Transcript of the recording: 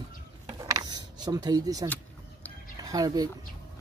សុំថីតិចសិនហឹរពេក។